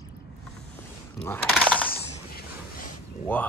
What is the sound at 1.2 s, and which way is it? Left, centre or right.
Speech, centre.